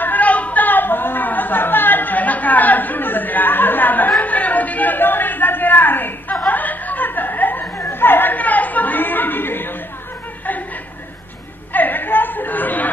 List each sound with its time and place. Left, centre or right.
0.0 s a sound: left
6.4 s chuckle: left
7.7 s chatter: left
11.7 s chatter: left